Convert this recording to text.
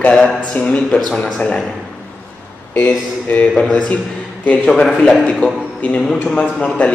Cada 100.000 personas al año. Es bueno decir que el shock anafiláctico tiene mucho más mortalidad.